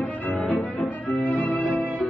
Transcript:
(no speech)